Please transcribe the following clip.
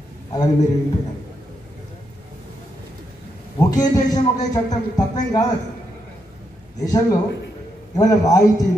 అవన్నీ మీరు వింటున్నారు. ఒకే దేశం ఒకే చట్టం తప్పేం కాదు. అది దేశంలో ఇవాళ రాయితీ.